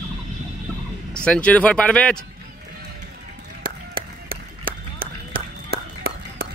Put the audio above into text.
Century for Parvez.